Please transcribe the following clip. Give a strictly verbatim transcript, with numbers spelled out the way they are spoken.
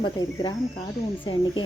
ತೊಂಬತ್ತೈದು ಗ್ರಾಮ್ ಕಾಡು ಹುಣಸೆ ಹಣ್ಣಿಗೆ.